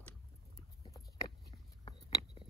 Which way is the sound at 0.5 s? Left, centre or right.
Centre.